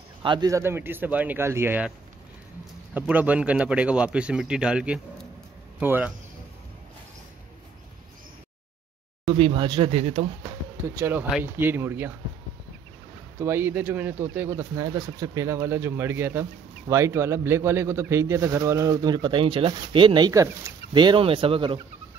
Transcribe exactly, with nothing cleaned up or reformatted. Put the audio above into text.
आधी ज़्यादा मिट्टी से बाहर निकाल दिया यार, अब पूरा बंद करना पड़ेगा वापस से मिट्टी डाल के। हो रहा तो भी बाजरा दे देता हूँ। तो चलो भाई ये नहीं मुड़ गया। तो भाई इधर जो मैंने तोते को दफनाया था, सबसे पहला वाला जो मर गया था, वाइट वाला, ब्लैक वाले को तो फेंक दिया था घर वालों ने, तो मुझे पता ही नहीं चला। ये नहीं कर दे रहा हूँ मैं, सब्र करो।